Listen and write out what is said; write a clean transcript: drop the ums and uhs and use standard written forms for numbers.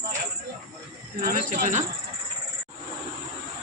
నేను చెప్పానా?